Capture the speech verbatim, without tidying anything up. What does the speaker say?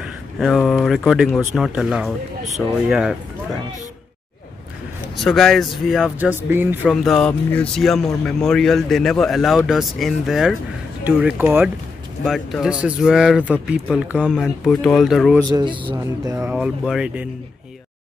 Uh, recording was not allowed. So yeah, thanks. So guys, we have just been from the museum or memorial. They never allowed us in there to record, but uh, this is where the people come and put all the roses, and they are all buried in here.